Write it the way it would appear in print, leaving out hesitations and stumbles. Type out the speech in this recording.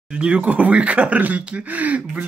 Средневековые карлики.